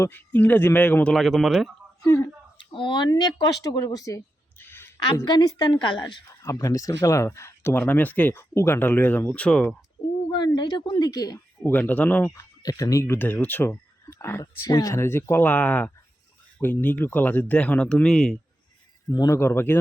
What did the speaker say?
ইংরেজি মেয়ের মতো লাগে তোমারে। অনেক কষ্ট করে করছে। আফগানিস্তান কালার। আফগানিস্তান কালার। তোমার নামে আজকে উগান্ডা লইয়া যাবো, বুঝছো? উগান্ডা এটা কোন দিকে? উগান্ডা জানো একটা নিগ্রো দেশ, বুঝছো? আর ওইখানে যে কলা, ওই নিগ্রো কলা যদি দেখো না তুমি, মনে করবা কি।